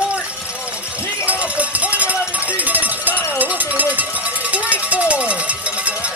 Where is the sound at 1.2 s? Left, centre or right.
Right.